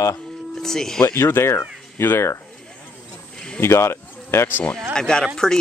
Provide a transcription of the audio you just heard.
Let's see. Wait, you're there. You're there. You got it. Excellent. I've got a pretty